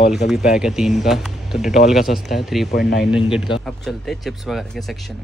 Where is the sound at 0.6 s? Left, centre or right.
Centre.